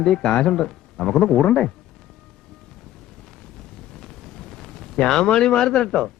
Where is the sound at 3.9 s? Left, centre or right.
Centre.